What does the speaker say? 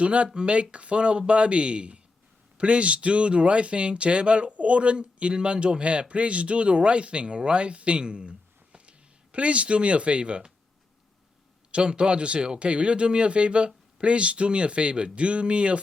Do not make fun of Bobby. Please do the right thing. 제발 옳은 일만 좀 해. Please do the right thing. Right thing. Please do me a favor. 좀 도와주세요. Okay, will you do me a favor? Please do me a favor. Do me a